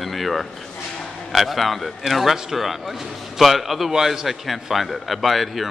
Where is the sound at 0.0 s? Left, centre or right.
Centre.